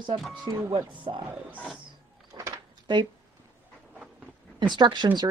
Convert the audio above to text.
Up to what size? They instructions are